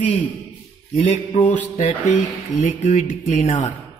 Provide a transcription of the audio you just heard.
Electrostatic liquid cleaner.